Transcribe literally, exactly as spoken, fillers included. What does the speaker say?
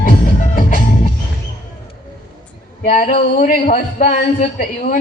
ಯಾರೋ ಊರಿಗೆ ಹೊಸಬ ಅನ್ಸುತ್ತೆ ಇವನ್.